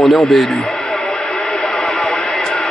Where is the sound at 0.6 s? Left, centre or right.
Centre.